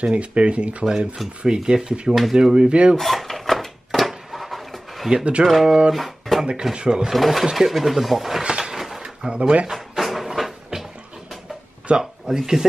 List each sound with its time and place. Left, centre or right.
0.0 s speech: right
0.8 s speech: centre
1.4 s speech: centre
3.0 s drawer open or close: centre
5.1 s speech: right
5.9 s guitar: centre
6.7 s speech: right
7.1 s speech: centre
8.5 s a sound: centre
8.7 s drawer open or close: centre
9.2 s speech: right
9.7 s a sound: centre
12.0 s speech: centre